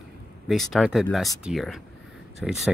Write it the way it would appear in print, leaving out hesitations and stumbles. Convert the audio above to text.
They started last year. So it's a